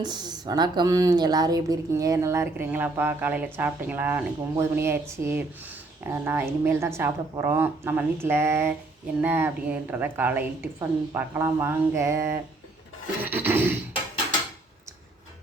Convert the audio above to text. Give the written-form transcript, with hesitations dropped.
வணக்கம். எல்லோரும் எப்படி இருக்கீங்க? நல்லா இருக்கிறீங்களாப்பா? காலையில் சாப்பிட்டீங்களா? இன்றைக்கி 9 மணி ஆயிடுச்சு. நான் இனிமேல் தான் சாப்பிட போகிறோம். நம்ம வீட்டில் என்ன அப்படின்றத காலையில் டிஃபன் பார்க்கலாம் வாங்க.